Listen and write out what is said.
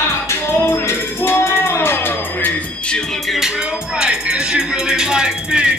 Lotus. Whoa. She looking real right, and she really like me.